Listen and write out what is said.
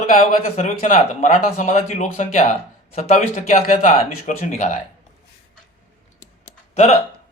आयोगाच्या सर्वेक्षणात मराठा समाजाची लोकसंख्या 27% असल्याचा निष्कर्ष निघाला आहे. तर.